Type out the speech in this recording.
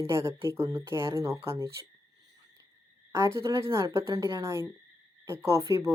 അകത്തേക്കൊന്ന് കയറി നോക്കാമെന്ന് വെച്ചു. 1942-ലാണ് കോഫി.